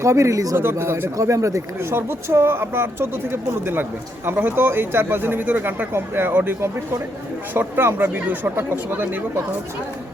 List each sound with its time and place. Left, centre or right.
0.0 s speech: right
0.5 s speech: right
1.1 s speech: right
4.3 s speech: right